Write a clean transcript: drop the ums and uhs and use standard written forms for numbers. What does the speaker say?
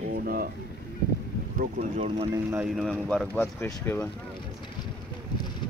اونا رکن جوڑ مننگ نا ای نمے مبارکباد پیش کیوہ۔